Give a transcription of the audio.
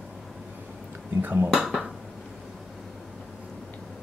Then come out.